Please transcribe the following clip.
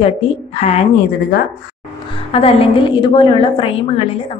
ചട്ടി ഹാങ് ചെയ്തിടുക. അതല്ലെങ്കിൽ ഇതുപോലെയുള്ള ഫ്രെയിമുകളിൽ.